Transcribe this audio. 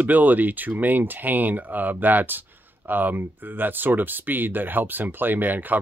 Ability to maintain that sort of speed that helps him play man coverage.